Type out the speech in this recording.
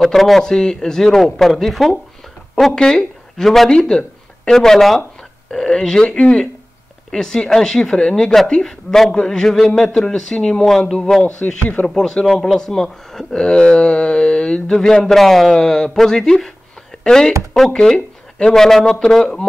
Autrement, c'est 0 par défaut. Ok, je valide. Et voilà, j'ai eu ici un chiffre négatif. Donc, je vais mettre le signe moins devant ce chiffre pour ce remplacement. Il deviendra positif. Et ok. Et voilà notre.